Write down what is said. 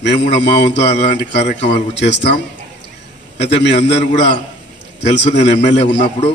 మేము కూడా మా వంతు అలాంటి కార్యక్రమాలు చేస్తాం. అయితే మీ అందరూ కూడా తెలుసు, నేను ఎమ్మెల్యే ఉన్నప్పుడు.